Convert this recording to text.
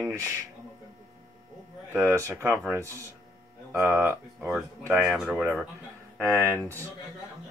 the circumference or diameter, whatever, and